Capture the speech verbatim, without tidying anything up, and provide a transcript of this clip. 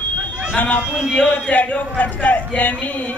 Na makundi yote yaliyoko katika jamii.